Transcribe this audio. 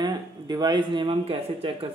Device name हम कैसे check कर।